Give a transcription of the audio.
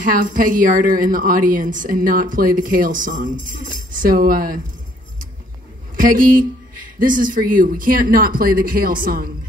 Have Peggy Arter in the audience and not play the Kale song. So, Peggy, this is for you. We can't not play the Kale song.